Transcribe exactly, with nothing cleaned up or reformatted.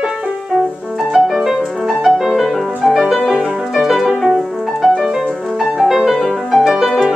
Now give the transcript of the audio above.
(no speech)